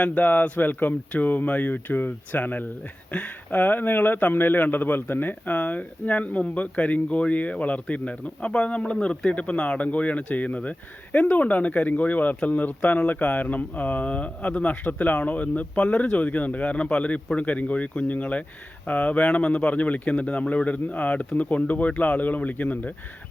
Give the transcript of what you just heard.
Das, welcome to my YouTube channel. നിങ്ങൾ തമ്മിൽ കണ്ടതുപോലെ തന്നെ ഞാൻ മുമ്പ് കരിങ്കോഴിയെ വളർത്തിയിട്ടുണ്ടായിരുന്നു. അപ്പോൾ അത് നമ്മൾ നിർത്തിയിട്ട് ഇപ്പോൾ നാടൻ കോഴിയാണ് ചെയ്യുന്നത്. എന്തുകൊണ്ടാണ് കരിങ്കോഴി വളർത്തൽ നിർത്താനുള്ള കാരണം? അത് നഷ്ടത്തിലാണോ എന്ന് പലരും ചോദിക്കുന്നുണ്ട്. കാരണം പലരും ഇപ്പോഴും കരിങ്കോഴി കുഞ്ഞുങ്ങളെ വേണമെന്ന് പറഞ്ഞ് വിളിക്കുന്നുണ്ട്. നമ്മളിവിടെ അടുത്തുനിന്ന് കൊണ്ടുപോയിട്ടുള്ള ആളുകളും വിളിക്കുന്നുണ്ട്.